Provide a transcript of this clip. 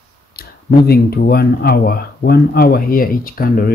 Moving to 1 hour. 1 hour here, each candle.